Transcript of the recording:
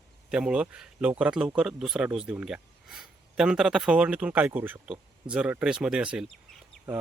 त्यामुळं लवकरात लवकर दुसरा डोस देऊन घ्या. त्यानंतर आता फवारणीतून काय करू शकतो जर ट्रेसमध्ये असेल?